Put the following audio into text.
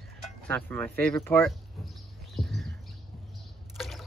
Time for my favorite part.